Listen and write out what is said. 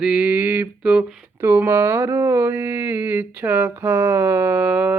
দীপ্ত তোমার ইচ্ছা।